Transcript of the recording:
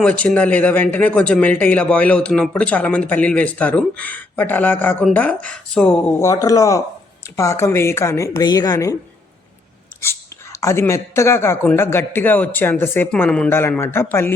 వచ్చిందా లేదా వెంటనే కొంచెం మెల్ట్ అయ్యి ఇలా బాయిల్ అవుతున్నప్పుడు చాలామంది పల్లీలు వేస్తారు. బట్ అలా కాకుండా సో వాటర్లో పాకం వేయగానే అది మెత్తగా కాకుండా గట్టిగా వచ్చేంతసేపు మనం ఉండాలన్నమాట. పల్లి.